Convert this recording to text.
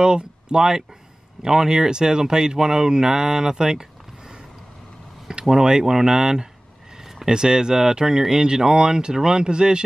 Oil light on here, it says on page 109, I think. 108, 109. It says turn your engine on to the run position.